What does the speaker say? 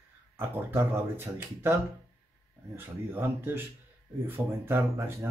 Acortar la brecha digital, había salido antes, fomentar la enseñanza.